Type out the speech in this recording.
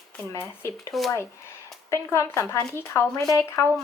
เห็นไหม10ถ้วย เป็นความสัมพันธ์ที่เขาไม่ได้เข้า